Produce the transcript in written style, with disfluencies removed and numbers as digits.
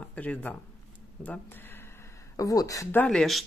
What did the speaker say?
ряда. Да? Вот, далее.